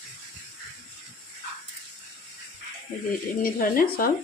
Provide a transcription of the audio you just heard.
এই যে এমনি ধরনের সব।